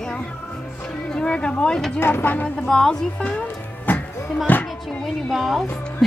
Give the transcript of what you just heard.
You were a good boy. Did you have fun with the balls you found? Did Mommy get you Winnu balls?